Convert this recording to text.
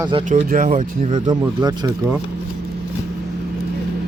Zaczął działać, nie wiadomo dlaczego.